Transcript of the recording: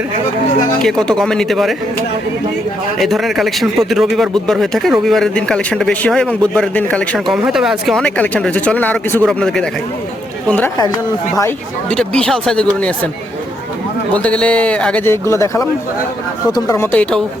কে কত কমে নিতে পারে। এই ধরনের কালেকশন প্রতি রবিবার বুধবার হয়ে থাকে। রবিবারের দিন কালেকশনটা বেশি হয় এবং বুধবারের দিন কালেকশন কম হয়। তবে আজকে অনেক কালেকশন রয়েছে, চলেন আরও কিছু গরু আপনাদেরকে দেখাই। বন্ধুরা, একজন ভাই দুইটা বিশাল সাইজের গরু নিয়ে আসছেন। বলতে গেলে আগে যেগুলো দেখালাম প্রথমটার মতো এটাও।